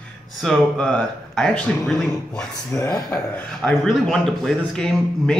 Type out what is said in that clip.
So, I actually really... What's that? I really wanted to play this game.